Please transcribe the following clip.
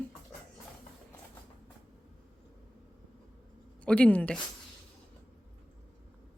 어디 있는데?